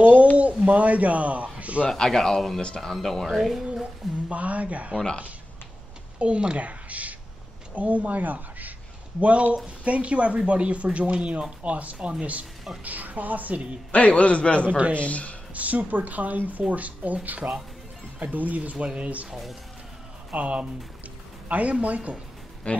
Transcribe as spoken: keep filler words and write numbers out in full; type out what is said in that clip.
Oh my gosh. Look, I got all of them this time, don't worry. Oh my gosh. Or not. Oh my gosh. Oh my gosh. Well, thank you everybody for joining us on this atrocity. Hey, it wasn't as bad as the of a first. game. Super Time Force Ultra, I believe is what it is called. Um, I am Michael. And